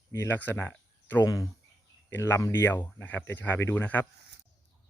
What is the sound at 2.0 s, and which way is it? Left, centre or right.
Speech, left.